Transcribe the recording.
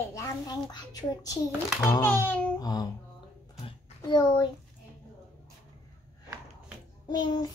Để làm thành quả chuối chín đen. Rồi mình.